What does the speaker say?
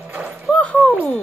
Woohoo!